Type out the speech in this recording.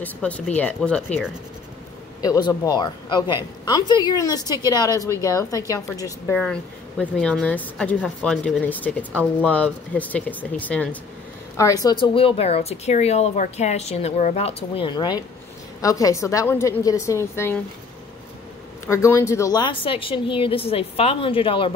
Supposed to be at was up here. It was a bar. Okay. I'm figuring this ticket out as we go. Thank y'all for just bearing with me on this. I do have fun doing these tickets. I love his tickets that he sends. All right, so it's a wheelbarrow to carry all of our cash in that we're about to win, right? Okay, so that one didn't get us anything. We're going to the last section here. This is a $500